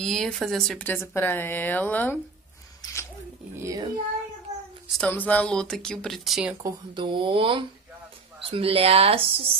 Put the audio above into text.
Fazer a surpresa para ela. E estamos na luta aqui, o Pretinho acordou. Os milhaços.